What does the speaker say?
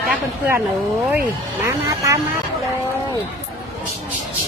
จ้าเพื่อนๆเอ้ยมามาตามมาเลย